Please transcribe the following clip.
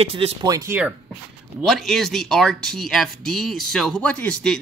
Get to this point here. What is the RTFD? So what is the,